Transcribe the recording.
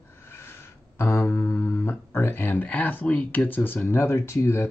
And athlete gets us another 2.